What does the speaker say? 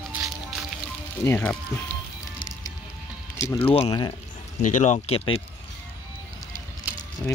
เนี่ยครับ ที่มันร่วงนะฮะเดี๋ยวจะลองเก็บไป